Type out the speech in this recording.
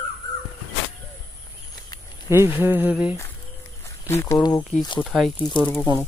এই ভেবে ভেবে কী করব, কি কোথায় কি করব, কোনো।